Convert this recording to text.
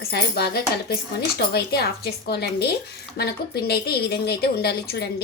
ఒకసారి బాగా కలిపేసుకొని స్టవ్ అయితే ఆఫ్ చేసుకోవాలండి. మనకు పిండి అయితే ఈ విధంగా అయితే ఉండాలి చూడండి.